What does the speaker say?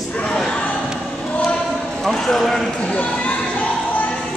I'm still learning.